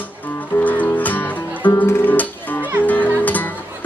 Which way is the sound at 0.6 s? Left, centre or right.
Left.